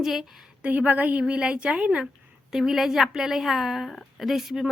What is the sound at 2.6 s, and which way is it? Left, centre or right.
A woman's voice, centre.